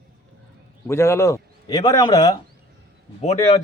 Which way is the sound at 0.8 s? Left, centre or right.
Centre.